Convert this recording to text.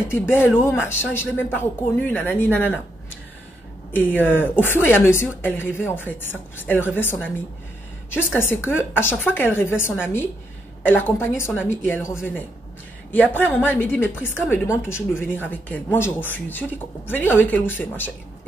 Était belle, oh, machin, je ne l'ai même pas reconnue, nanani, nanana. Et au fur et à mesure, elle rêvait en fait, elle rêvait son ami. Jusqu'à ce que, à chaque fois qu'elle rêvait son ami, elle accompagnait son ami et elle revenait. Et après un moment, elle me dit, mais Prisca me demande toujours de venir avec elle. Moi, je refuse. Je dis, venir avec elle où c'est, machin.